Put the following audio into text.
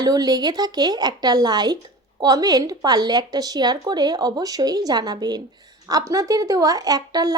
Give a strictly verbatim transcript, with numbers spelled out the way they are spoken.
ভালো লেগে থাকে একটা লাইক, কমেন্ট, পারলে একটা শেয়ার করে অবশ্যই জানাবেন। আপনাদের দেওয়া একটা।